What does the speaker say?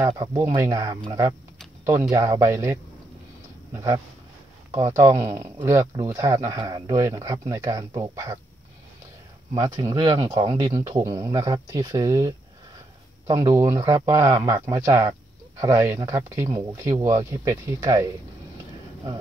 ผักบุ้งไม่งามนะครับ ต้นยาวใบเล็ก นะครับ ก็ต้องเลือกดูธาตุอาหารด้วยนะครับ ในการปลูกผัก มาถึงเรื่องของดินถุงนะครับ ที่ซื้อ ต้องดูนะครับว่าหมักมาจากอะไรนะครับ ขี้หมูขี้วัวขี้เป็ดขี้ไก่